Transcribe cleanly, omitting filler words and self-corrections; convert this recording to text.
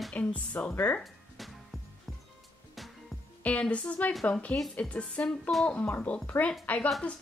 In silver. And this is my phone case. It's a simple marble print. I got this